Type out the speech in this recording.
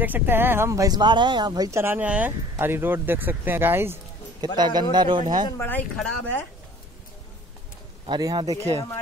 देख सकते हैं हम भैंसवार हैं, यहाँ भैंस चराने आए हैं। और ये रोड देख सकते हैं गाइस, कितना गंदा रोड है, बड़ा ही खराब है। और यहाँ देखिए।